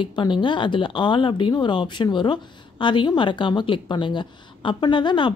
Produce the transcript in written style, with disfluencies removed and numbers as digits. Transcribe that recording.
Click பண்ணுங்கள். அதில் all அப்படின்னு ஒரு ஆப்ஷன் வரும், அதையும் மறக்காமல் கிளிக் பண்ணுங்கள். அப்படின்னா தான் நான்